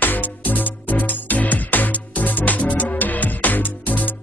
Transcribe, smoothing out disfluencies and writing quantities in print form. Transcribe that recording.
(no speech)